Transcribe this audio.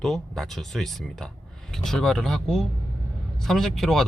낮출 수 있습니다. 이렇게 출발을 하고 30km가